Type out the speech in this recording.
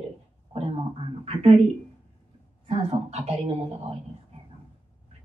これも語り、酸素の語りのものが多いですけれども。